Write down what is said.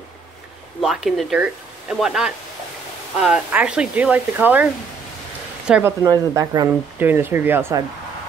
Lock in the dirt and whatnot. I actually do like the color. Sorry about the noise in the background. I'm doing this review outside.